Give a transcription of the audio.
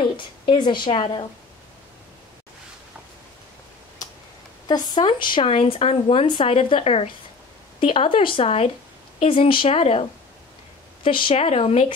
Light is a shadow. The sun shines on one side of the earth. The other side is in shadow. The shadow makes